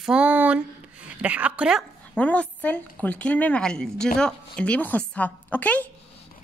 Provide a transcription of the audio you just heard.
Phone. رح أقرأ ونوصل كل كلمة مع الجزء اللي بخصها. Okay؟